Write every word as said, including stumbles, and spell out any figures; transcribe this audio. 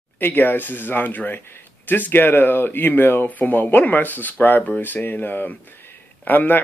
Hey guys, this is Andre. Just got an email from uh, one of my subscribers, and um, I'm not